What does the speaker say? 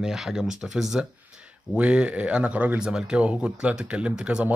هي حاجة مستفزة. وأنا كراجل زملكاوي اهو كنت طلعت اتكلمت كذا مرة.